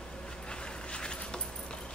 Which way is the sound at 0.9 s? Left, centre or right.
Left.